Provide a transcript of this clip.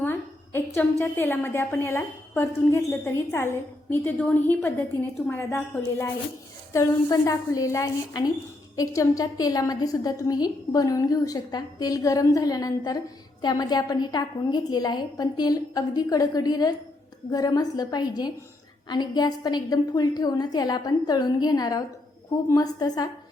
किंवा एक चमचा तेलामध्ये आपण याला परतून घेतलं तरी चालेल. मी ते दोन्ही पद्धतीने तुम्हाला दाखवलेलं आहे, तळून पण दाखवलेलं आहे आणि एक चमचा तेलामध्ये सुद्धा तुम्ही हे बनवून घेऊ शकता. तेल गरम झाल्यानंतर त्यामध्ये आपण हे टाकून घेतलेलं आहे, पण तेल अगदी कडकडीत गरम असलं पाहिजे आणि गॅस पण एकदम फुल ठेवूनच याला आपण तळून घेणार आहोत. खूप मस्त असा.